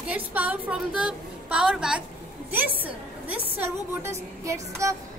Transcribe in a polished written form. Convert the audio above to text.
Gets power from the power bank. This servo motor gets the